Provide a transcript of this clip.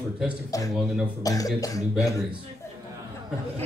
For testifying long enough for me to get some new batteries.